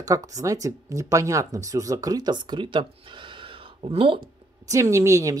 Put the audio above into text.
Как-то, знаете, непонятно, все закрыто, скрыто. Но, тем не менее,